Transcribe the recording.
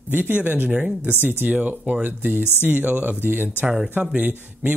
VP of engineering, the CTO, or the CEO of the entire company meet